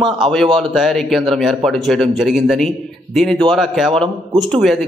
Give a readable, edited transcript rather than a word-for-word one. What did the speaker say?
అవయవాలు తయారీ కేంద్రం ఏర్పాటు చేయడం జరిగిందని, దీని ద్వారా కేవలం కుష్టు వ్యాధి.